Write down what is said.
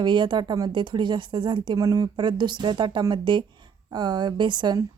या ताटामध्ये थोडी जास्त झाली म्हणून मी परत दुसऱ्या ताटामध्ये बेसन.